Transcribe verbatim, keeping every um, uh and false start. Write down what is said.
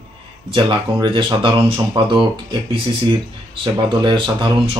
জেলা কংগ্রেসের সাধারণ সম্পাদক, এপিসিসির সেবা দলের সাধারণ।